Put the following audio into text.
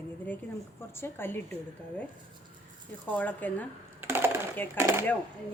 ഇതിലേക്ക് നമുക്ക് കുറച്ച് കല്ലിട്ട് കൊടുക്കാവേ. ഈ ഹോളൊക്കെ ഒന്ന് കുറയ്ക്കാൻ കല്ലോ.